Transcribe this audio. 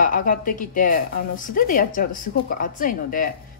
上がってきて、素手でやっちゃうとすごく熱いので。